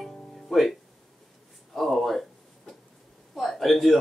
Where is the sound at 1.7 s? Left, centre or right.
Centre.